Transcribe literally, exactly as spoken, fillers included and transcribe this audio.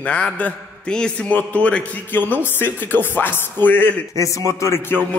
Nada. Tem esse motor aqui que eu não sei o que que eu faço com ele. Esse motor aqui é o